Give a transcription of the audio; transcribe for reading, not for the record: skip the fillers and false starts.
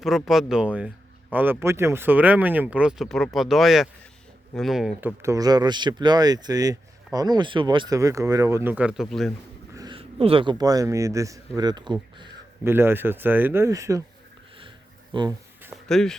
Пропадає. Але потім з временем просто пропадає, ну, тобто вже розщепляється і. А ну ось, бачите, виковиряв одну картоплину. Ну, закопаємо її десь в рядку біля ось оцеї, да і все. О, та і все.